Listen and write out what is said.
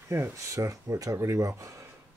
Yeah, it's worked out really well.